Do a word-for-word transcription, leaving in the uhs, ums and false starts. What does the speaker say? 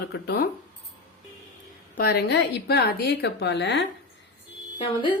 இருக்கட்டும். பாருங்க, இப்போ அதே கப்பால நான் வந்து